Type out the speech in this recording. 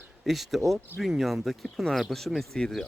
İşte o Bünyan'daki Pınarbaşı Mesire.